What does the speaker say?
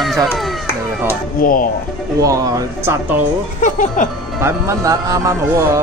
室厲害！哇！哇，窄到擺5蚊啦，啱啱好喎。